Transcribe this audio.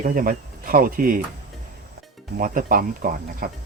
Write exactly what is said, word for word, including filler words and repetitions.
ก็จะมาเข้าที่ มอเตอร์ปั๊มก่อนนะครับ